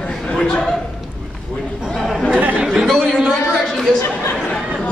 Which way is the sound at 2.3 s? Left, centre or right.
Right.